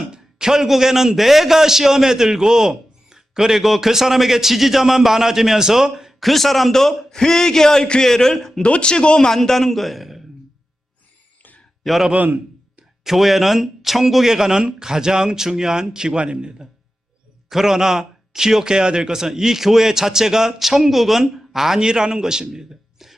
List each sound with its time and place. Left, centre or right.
0.1 s a man's voice: centre
8.6 s speech: left
9.3 s a man's voice: centre
11.8 s a man's voice: centre
13.1 s a man's voice: centre; by 16.6 s right
17.5 s a man's voice: centre